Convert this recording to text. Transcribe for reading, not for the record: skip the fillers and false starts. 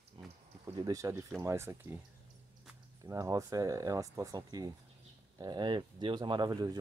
Não podia deixar de filmar isso aqui. Aqui na roça é uma situação que Deus é maravilhoso.